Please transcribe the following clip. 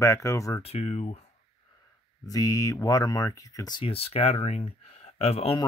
Back over to the watermark, you can see a scattering of